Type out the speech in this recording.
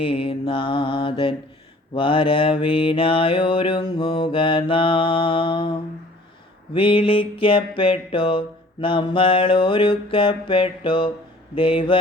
നാഥൻ വരവിനായൊരുങ്ങുക നാം. വിളിക്കപ്പെട്ടോ നമ്മളൊരുക്കപ്പെട്ടോ ദൈവ.